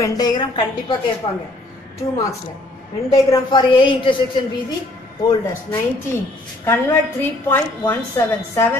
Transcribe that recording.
Venn diagram கண்டிப்பாக கேட்பாங்க 2 மார்க்ஸில். Venn diagram for A intersection B the whole dash. 19. Convert 3.17 7.